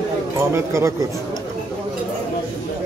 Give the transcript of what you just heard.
Ahmet Karakoç.